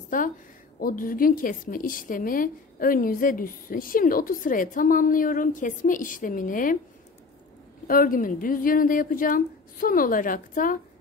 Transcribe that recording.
O düzgün kesme işlemi ön yüze düşsün. Şimdi 30 sıraya tamamlıyorum. Kesme işlemini örgümün düz yönünde yapacağım. Son olarak da